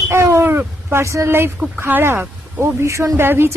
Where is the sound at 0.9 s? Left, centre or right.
Right.